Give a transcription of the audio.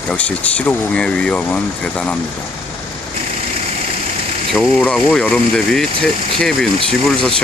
역시 750의 위엄은 대단합니다. 겨울하고 여름 대비 캐빈 지불.